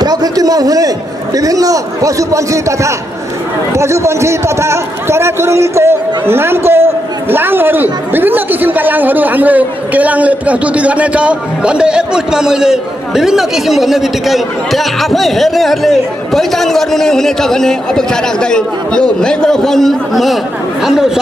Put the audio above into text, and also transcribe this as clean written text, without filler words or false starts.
प्रकृतिमा हुने विभिन्न पशुपन्छी तथा चराचुरुङ्गीको नामको लाङहरू, विभिन्न किसिमका लाङहरू हाम्रो केलाङले प्रस्तुति गर्नेछ भन्दै एकमुष्टमा मैले विभिन्न किसिम भन्ने बित्तिकै त्यहाँ आफै हेर्नेहरूले पहिचान गर्नु नै हुनेछ भन्ने अपेक्षा राख्दै यो माइक्रोफोनमा हाम्रो।